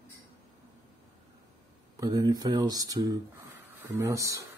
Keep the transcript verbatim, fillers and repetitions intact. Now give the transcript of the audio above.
But then it fails to, the mouse.